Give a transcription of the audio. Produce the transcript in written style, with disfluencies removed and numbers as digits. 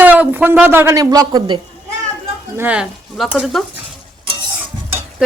Phone ধরার দরকার নেই, ব্লক কর দে। হ্যাঁ, ব্লক করে দে তো।